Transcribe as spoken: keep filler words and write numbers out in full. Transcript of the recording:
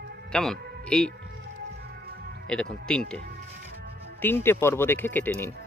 কেমন? এই এই দেখুন, তিনটে তিনটে পর্ব রেখে কেটে নিন।